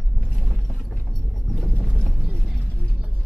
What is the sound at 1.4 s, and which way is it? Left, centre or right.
Boat, centre.